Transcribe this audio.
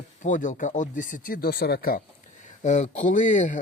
Поділка від 10 до 40. Коли